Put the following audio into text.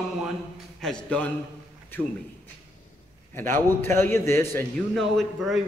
Someone has done to me. And I will tell you this, and you know it very